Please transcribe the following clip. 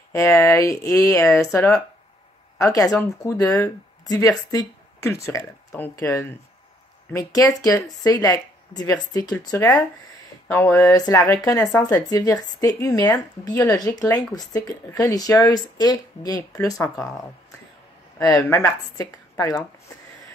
Et cela occasionne beaucoup de diversité culturelle. Donc, mais qu'est-ce que c'est la diversité culturelle? C'est la reconnaissance de la diversité humaine, biologique, linguistique, religieuse et bien plus encore. Même artistique, par exemple.